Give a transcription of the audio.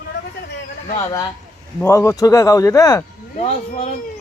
বাবা। 10 বছরকার কাগজ এটা। 10 12।